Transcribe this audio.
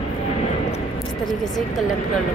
इस तरीके से कलेक्ट कर लो।